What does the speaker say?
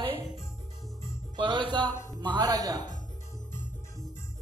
आहे परळचा महाराजा.